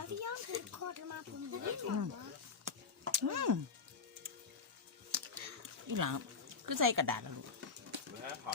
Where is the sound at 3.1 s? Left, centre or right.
Right.